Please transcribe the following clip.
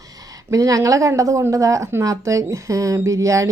പിന്നെ ഞങ്ങളെ കണ്ടത് കൊണ്ട് നാത്തൂൻ ബിരിയാണി.